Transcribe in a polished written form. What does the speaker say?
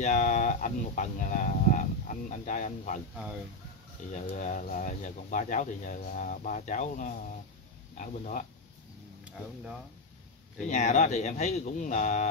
Anh một phần là anh trai anh một phần. Thì giờ là giờ còn ba cháu thì nhờ ba cháu nó ở bên đó. Ở bên đó. Cái nhà đó thì em thấy cũng là.